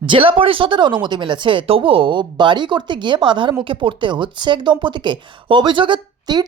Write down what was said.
জেলা পরিষদের অনুমতি মিলেছে, তবুও বাড়ি করতে গিয়ে বাধার মুখে পড়তে হচ্ছে এক দম্পতিকে। অভিযোগের তীর।